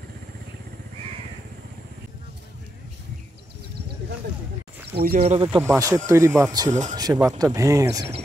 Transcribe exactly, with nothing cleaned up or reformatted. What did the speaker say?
ওই জায়গাটাতে একটা বাঁশের তৈরি বাঁধ ছিল, সে বাঁধটা ভেঙে গেছে।